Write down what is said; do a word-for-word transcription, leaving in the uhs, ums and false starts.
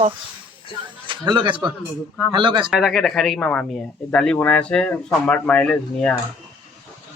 Hello' গাইছ কোৱা, hello' গাইছ। তাকে দেখাই থাকিম। মামীয়ে এই দালি বনাই আছে, সম্ভাৰ মাৰিলে ধুনীয়া।